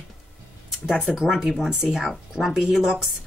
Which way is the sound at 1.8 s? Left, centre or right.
Centre.